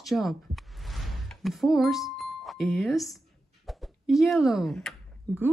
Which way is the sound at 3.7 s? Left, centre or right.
Centre.